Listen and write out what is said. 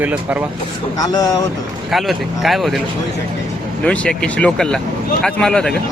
दिलं परवा? काल होतं. काल होते. काय भाव दिलं? 281. 281 लोकलला. हाच माल होता का?